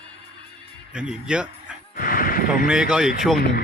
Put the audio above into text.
ยังอีกเยอะ ตรงนี้ก็อีกช่วงหนึ่ง